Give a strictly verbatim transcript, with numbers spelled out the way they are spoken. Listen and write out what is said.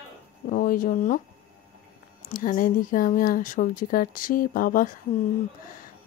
ওই জন্য। এখানে এদিকে আমি সবজি কাটছি, বাবা।